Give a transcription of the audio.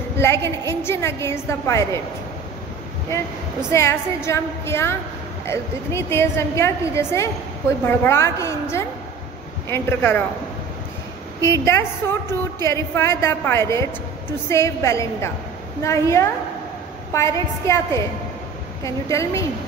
Like an engine against the pirate. उसने ऐसे jump किया, इतनी तेज जंप किया कि जैसे कोई भड़बड़ा के इंजन एंटर करा। He does so to terrify the pirate to save Belinda. Now here pirates क्या थे? Can you tell me?